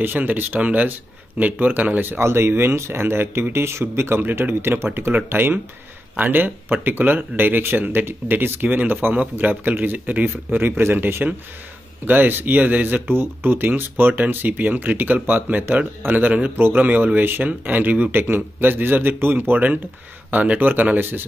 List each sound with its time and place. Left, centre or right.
0.0 s speech: right
2.2 s speech: right